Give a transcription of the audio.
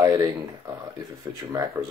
Dieting, if it fits your macros.